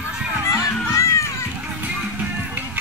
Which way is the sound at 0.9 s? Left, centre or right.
Left.